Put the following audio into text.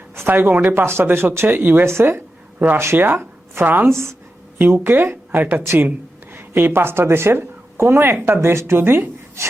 স্থায়ী কমিটির পাঁচটা দেশ হচ্ছে USA, Russia, France, UK আর একটা চীন। এই পাঁচটা দেশের কোনো একটা দেশ যদি